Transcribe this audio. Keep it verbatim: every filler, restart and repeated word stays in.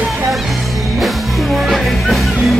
Can't you see? Where is you?